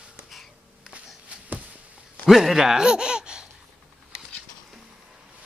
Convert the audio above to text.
Wera.